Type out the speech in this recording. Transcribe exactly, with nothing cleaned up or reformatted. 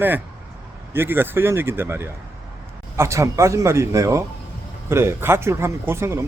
네, 여기가 서현역인데 말이야. 아 참, 빠진 말이 있네요. 그래, 가출을 하면 고생은.